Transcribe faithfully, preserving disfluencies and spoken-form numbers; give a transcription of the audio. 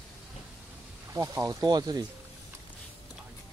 哇，好多啊这里。